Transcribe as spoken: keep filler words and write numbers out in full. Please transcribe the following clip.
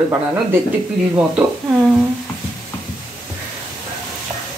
বানানো, দেখতে পিঁড়ির মতো। হুম।